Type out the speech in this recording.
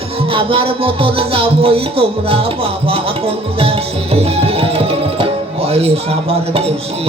আমার মতন যাবই তোমরা বাবা কোন দেশে, বয়স আবার বেশি।